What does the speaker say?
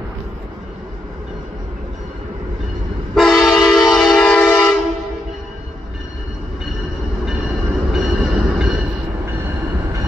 (no speech)